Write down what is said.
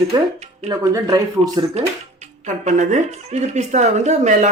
இருக்குது. இதில் கொஞ்சம் ட்ரை ஃப்ரூட்ஸ் இருக்குது கட் பண்ணது. இது பிஸ்தா வந்து மேலே.